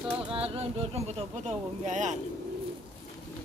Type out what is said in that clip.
Ndo mboto boto wo mbiayana.